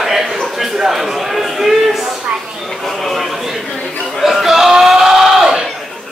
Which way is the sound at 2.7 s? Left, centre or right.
Centre.